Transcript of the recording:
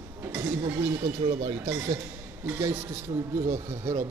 I w ogóle nie kontrolowali. Także indiański strój dużo robi.